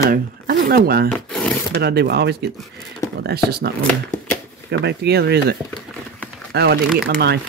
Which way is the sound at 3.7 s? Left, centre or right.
Centre.